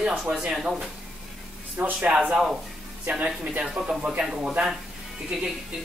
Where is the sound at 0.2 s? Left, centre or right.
Centre.